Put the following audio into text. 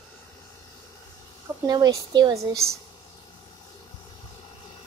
Hope nobody steals this.